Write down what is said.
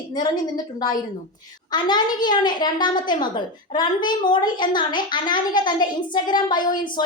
നിറഞ്ഞു നിന്നിട്ടുണ്ടായിരുന്നു. അനാമികയാണ് രണ്ടാമത്തെ മകൾ. റൺവേ മോഡൽ എന്നാണ് അനാമിക തന്റെ ഇൻസ്റ്റഗ്രാം ബയോയിൽ.